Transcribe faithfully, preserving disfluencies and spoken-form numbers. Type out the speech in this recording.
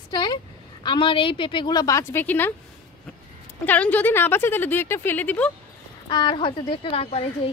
আমার এই পেঁপেগুলো বাঁচবে কিনা, কারণ যদি না বাঁচে তাহলে দুই একটা ফেলে দিব, আর হয়তো দু একটা রাখবার। এই যে।